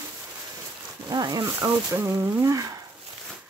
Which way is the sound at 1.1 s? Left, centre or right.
Right.